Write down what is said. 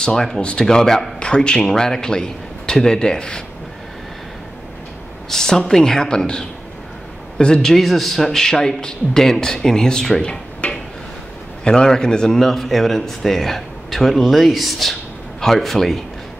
Disciples to go about preaching radically to their death. Something happened. There's a Jesus-shaped dent in history. And I reckon there's enough evidence there to at least, hopefully,